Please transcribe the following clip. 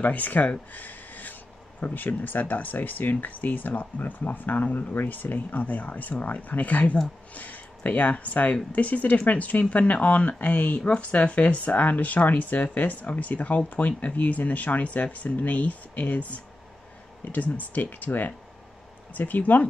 Base coat. Probably shouldn't have said that so soon because these are going to come off now and I'm going to look really silly. Oh, they are. It's all right. Panic over. But yeah, so this is the difference between putting it on a rough surface and a shiny surface. Obviously, the whole point of using the shiny surface underneath is it doesn't stick to it. So if you want,